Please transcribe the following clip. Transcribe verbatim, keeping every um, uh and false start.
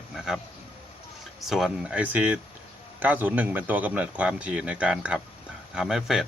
นะครับ ส่วน ไอ ซี เก้าศูนย์หนึ่ง เป็นตัวกำเนิดความถี่ในการขับทำให้เฟส